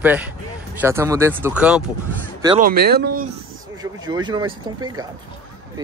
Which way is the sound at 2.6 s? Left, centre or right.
Right.